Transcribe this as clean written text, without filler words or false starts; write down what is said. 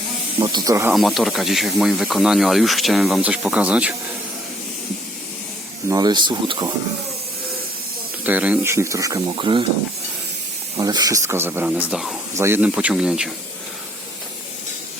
Bo to trochę amatorka dzisiaj w moim wykonaniu, ale już chciałem wam coś pokazać. No ale jest suchutko. Tutaj ręcznik troszkę mokry, ale wszystko zebrane z dachu. Za jednym pociągnięciem.